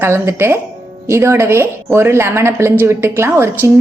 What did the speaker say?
கலந்துட்டு இதோடவே ஒரு லெமனை பிழிஞ்சு விட்டுக்கலாம். ஒரு சின்ன